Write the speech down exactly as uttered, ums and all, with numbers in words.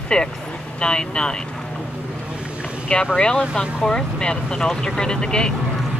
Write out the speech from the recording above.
Six nine nine. Gabrielle is on course, Madison Ostergren in the gate.